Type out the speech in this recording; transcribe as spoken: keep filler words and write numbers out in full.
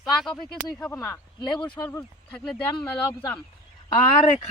চা কফি কিছুই খাবো না, লেবুর শরবত থাকলে দেন, নাহলে অফ যান। আরে।